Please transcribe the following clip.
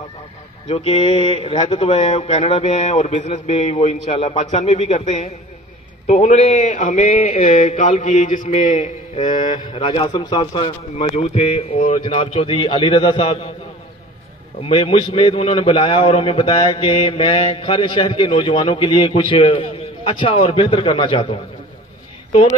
जो कि रहते तो वह कनाडा में है और बिजनेस भी वो इंशाल्लाह पाकिस्तान में भी करते हैं। तो उन्होंने हमें कॉल की, जिसमें राजा आसम साहब मौजूद थे और जनाब चौधरी अली रजा साहब, मैं मुझ समेत उन्होंने बुलाया और हमें बताया कि मैं खारियां शहर के नौजवानों के लिए कुछ अच्छा और बेहतर करना चाहता हूँ। तो उन्होंने।